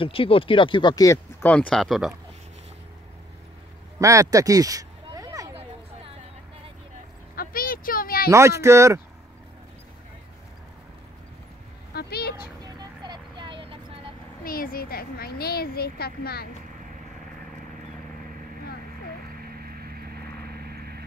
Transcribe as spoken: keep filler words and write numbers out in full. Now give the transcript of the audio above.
Csikót kirakjuk a két kancát oda. Mehettek is! A Pécsó milyen Nagy kör! A Pécs... Nézzétek meg, nézzétek meg! Na, szép.